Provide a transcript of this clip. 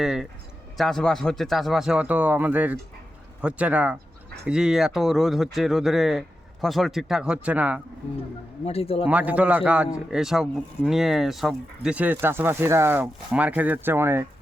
চাষবাস হচ্ছে, চাষবাসে অত আমাদের হচ্ছে না। এই যে এত রোদ হচ্ছে, রোদরে ফসল ঠিকঠাক হচ্ছে না, মাটি তোলা কাজ এইসব নিয়ে সব দেশে চাষবাসীরা মার খেয়ে যাচ্ছে অনেক।